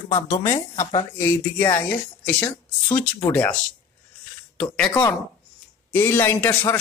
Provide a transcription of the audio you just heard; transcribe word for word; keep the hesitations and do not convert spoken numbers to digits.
মাধ্যমে আপনার এই দিকে এসে সুইচ বোর্ডে আসে। তো এখন এই লাইনটা সরাসরি।